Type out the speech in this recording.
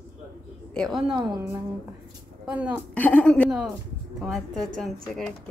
네, 오늘 먹는 거. 오늘 토마토 좀 찍을게요.